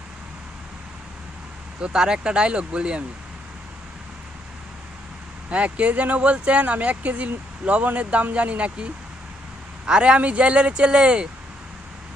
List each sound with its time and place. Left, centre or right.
1.8 s speech: centre
5.5 s speech: right